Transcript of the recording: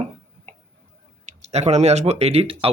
এখন আমি আসবো এডিট।